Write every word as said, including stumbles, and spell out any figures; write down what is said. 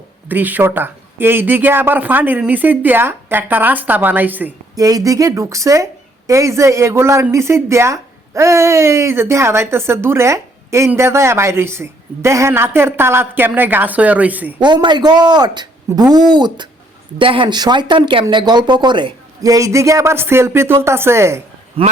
দৃশ্যটা। এইদিকে আবার ফানির নিচে দিয়া একটা রাস্তা বানাইছে, এইদিকে ঢুকছে, এই যে এগুলার নিচে দিয়া এই যে দেখা যাইতেছে দূরে, এই যায় বাইর হইছে। দেখেন হাতের তালাত কেমনে গাছ হয়ে রইছে। ও মাই গড, ভূত! দেখেন শয়তান কেমনে গল্প করে। এইদিকে আবার সেলফি তুলতাছে।